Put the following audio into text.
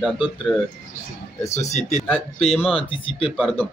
Dans d'autres sociétés, paiement anticipé, pardon.